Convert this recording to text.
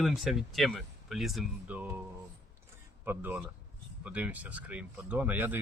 Ухилимося від теми, поліземо до поддона. Подивимося, вскриємо поддона. Я даю.